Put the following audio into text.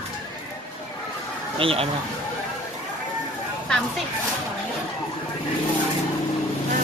Bao nhiêu em? 30.